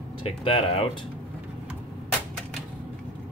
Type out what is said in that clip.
Take that out.